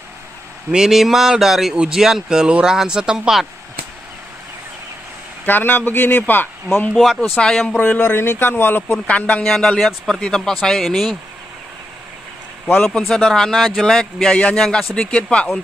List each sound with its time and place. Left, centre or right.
0.7 s speech: centre
5.4 s speech: left
7.3 s speech: centre
7.6 s speech: left
8.0 s speech: left
9.0 s speech: left
9.4 s speech: centre
12.8 s speech: centre
14.3 s speech: centre